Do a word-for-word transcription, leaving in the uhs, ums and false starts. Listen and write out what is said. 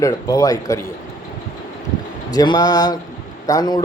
ભવાઈ કરીએ, જેમાં કાનુડો.